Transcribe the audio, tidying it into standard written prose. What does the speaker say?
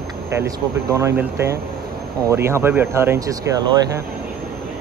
Telescopic दोनों ही मिलते हैं। और यहाँ पर भी 18 इंच के अलॉय हैं।